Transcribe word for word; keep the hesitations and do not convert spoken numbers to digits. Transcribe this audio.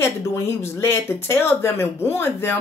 Had to do, and he was led to tell them and warn them.